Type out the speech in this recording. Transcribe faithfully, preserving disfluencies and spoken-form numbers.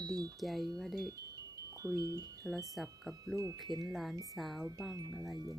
ดีใจว่าได้ คุยโทรศัพท์กับลูกเห็นหลานสาวบ้างอะไรอย่าง